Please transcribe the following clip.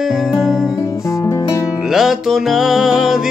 La tonada.